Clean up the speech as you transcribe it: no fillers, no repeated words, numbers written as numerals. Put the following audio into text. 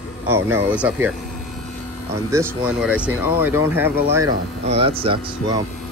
Oh no, it was up here. On this one, what I seen, oh, I don't have the light on. Oh, that sucks. Well,